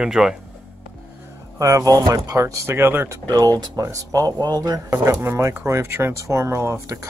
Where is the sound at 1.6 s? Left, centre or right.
Right.